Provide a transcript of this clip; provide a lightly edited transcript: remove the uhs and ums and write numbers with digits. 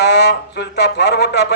चुलता फार मोठा.